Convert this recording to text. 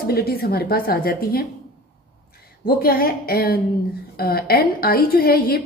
Possibilities हमारे पास आ जाती हैं। वो क्या है, एन आई जो है ये।